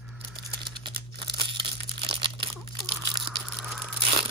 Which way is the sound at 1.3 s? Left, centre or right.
Centre.